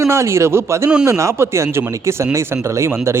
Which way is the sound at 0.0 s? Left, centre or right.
Right.